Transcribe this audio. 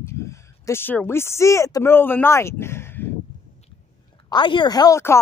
This year, we see it in the middle of the night. I hear helicopters.